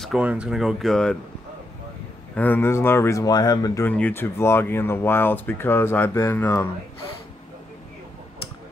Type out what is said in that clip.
It's gonna go good. And there's another reason why I haven't been doing YouTube vlogging in the while. It's because I've been